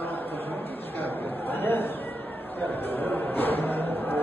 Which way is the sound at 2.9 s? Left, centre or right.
Left.